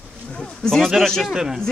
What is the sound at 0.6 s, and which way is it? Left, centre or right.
Speech, centre.